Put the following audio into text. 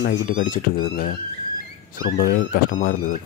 நாய்க்குட்டி கடிச்சிட்டு இருக்குதுங்க. ஸோ ரொம்பவே கஷ்டமாக இருந்தது.